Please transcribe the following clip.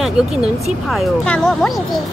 여기 눈치 봐요. 그러니까 뭐인지.